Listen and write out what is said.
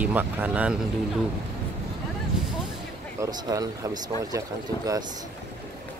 Makanan dulu. Barusan habis mengerjakan tugas.